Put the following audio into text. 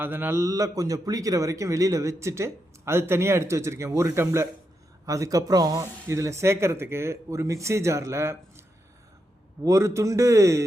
அதை நல்லா கொஞ்சம் புளிக்கிற வரைக்கும் வெளியில் வச்சுட்டு அது தனியாக எடுத்து வச்சுருக்கேன் ஒரு டம்ளர். அதுக்கப்புறம் இதில் சேர்க்கறதுக்கு ஒரு மிக்சி ஜாரில் ஒரு துண்டு.